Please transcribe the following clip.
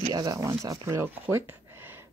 The other ones up real quick.